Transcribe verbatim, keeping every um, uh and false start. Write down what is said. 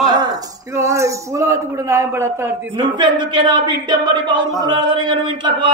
ఇగో పూలవతి కూడా న్యాయం పడతాడు. నువ్వెందుకే నా బిడ్డెంబడి పౌరుపులాడదని నువ్వు ఇంట్లోకి.